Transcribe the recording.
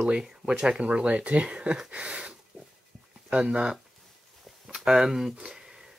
Which I can relate to. And that.